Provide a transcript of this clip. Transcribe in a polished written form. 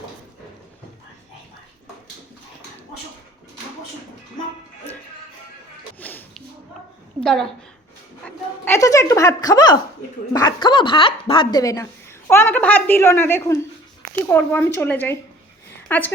দাঁড়া, এত যে একটু ভাত খাবো, ভাত খাবো, ভাত ভাত দেবে না ও, আমাকে ভাত দিল না। দেখুন কি করব, আমি চলে যাই আজকে।